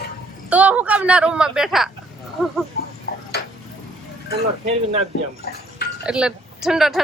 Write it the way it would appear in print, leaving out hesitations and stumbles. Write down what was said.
તો હું કામ ના રૂમમાં બેઠા? કુલર ફેરવી નાખજે આમ. એટલે ઠંડો.